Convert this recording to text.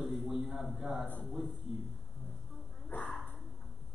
When you have God with you.